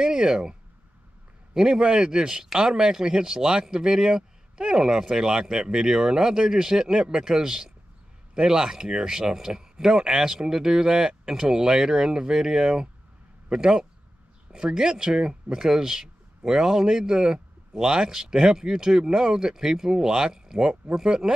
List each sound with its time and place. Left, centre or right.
0.0 s a man's voice: centre